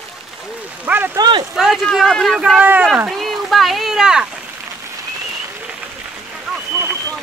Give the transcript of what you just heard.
Bora, Tony! 7 de abril, galera! 7 de abril, Bahia!